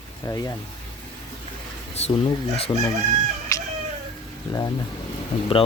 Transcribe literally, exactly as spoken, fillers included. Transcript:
Ayan. Sunog na sunog. Wala na. Nag-brown.